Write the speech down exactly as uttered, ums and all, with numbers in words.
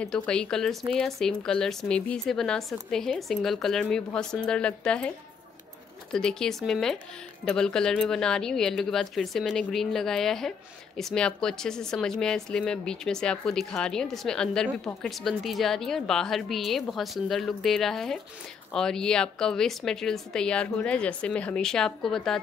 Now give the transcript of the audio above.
तो कई कलर्स में या सेम कलर्स में भी इसे बना सकते हैं, सिंगल कलर में भी बहुत सुंदर लगता है। तो देखिए इसमें मैं डबल कलर में बना रही हूँ। येलो के बाद फिर से मैंने ग्रीन लगाया है। इसमें आपको अच्छे से समझ में आया इसलिए मैं बीच में से आपको दिखा रही हूँ। तो इसमें अंदर भी पॉकेट्स बनती जा रही हैं और बाहर भी ये बहुत सुंदर लुक दे रहा है। और ये आपका वेस्ट मटेरियल से तैयार हो रहा है, जैसे मैं हमेशा आपको बताती।